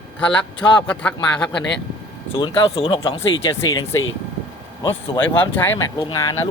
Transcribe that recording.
ถ้ารักชอบก็ทักมาครับคันนี้ 0906247414 รถสวยพร้อมใช้แม็กโรงงานนะ